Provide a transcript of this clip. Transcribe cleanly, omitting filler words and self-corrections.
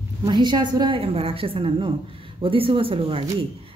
ಮಹಿಷಾಸುರ ಎಂಬ ರಾಕ್ಷಸನನ್ನು ವಧಿಸುವ ಸಲುವಾಗಿ.